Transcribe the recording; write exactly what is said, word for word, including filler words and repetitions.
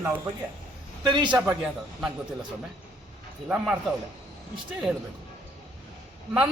ಅವ್ರ ಬಗ್ಗೆ, ತನೀಶಾ ಬಗ್ಗೆ ಅಂತ ನಂಗೆ ಗೊತ್ತಿಲ್ಲ ಸ್ವಾಮಿ, ಫಿಲಮ್ ಮಾಡ್ತಾವಳೆ, ಇಷ್ಟೇ ಹೇಳಬೇಕು. ನನ್ನ.